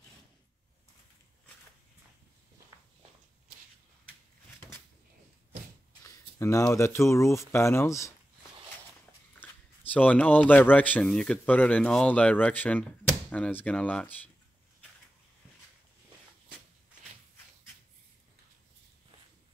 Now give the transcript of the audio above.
And now the two roof panels. So in all direction, you could put it in all direction and it's gonna latch.